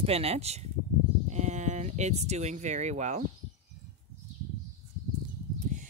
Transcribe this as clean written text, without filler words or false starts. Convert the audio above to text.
Spinach, and it's doing very well.